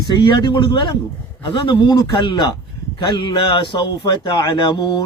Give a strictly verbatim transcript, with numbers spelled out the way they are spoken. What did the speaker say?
செய்யாட்டி உங்களுக்கு விளங்கும். அதுதான் அந்த மூணு கல்லா. கல்லா சௌஃப தஅலமூன்.